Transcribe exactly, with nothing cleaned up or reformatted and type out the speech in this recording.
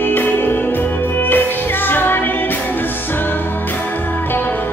Shining in the sun.